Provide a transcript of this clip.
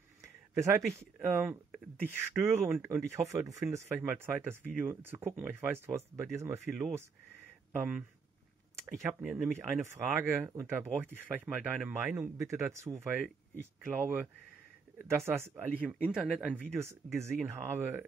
Weshalb ich dich störe und ich hoffe, du findest vielleicht mal Zeit, das Video zu gucken, weil ich weiß, bei dir ist immer viel los. Ich habe mir nämlich eine Frage und da bräuchte ich vielleicht mal deine Meinung bitte dazu, weil ich glaube, dass das, weil ich im Internet an Videos gesehen habe,